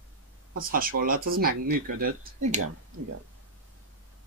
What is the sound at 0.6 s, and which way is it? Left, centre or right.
Speech, right.